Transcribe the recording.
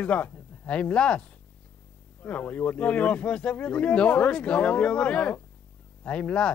Is that? I'm last. No, well, you weren't. No, you were first every other year. No, first every other year. I'm last.